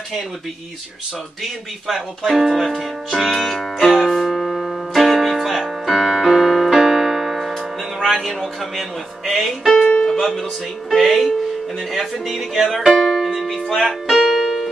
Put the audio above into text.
Hand would be easier. So D and B flat, we'll play with the left hand. G, F, D and B flat. And then the right hand will come in with A, above middle C, A, and then F and D together, and then B flat.